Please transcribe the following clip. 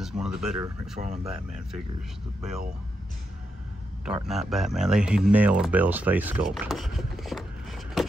This is one of the better McFarlane Batman figures, the Bell Dark Knight Batman. He nailed Bell's face sculpt.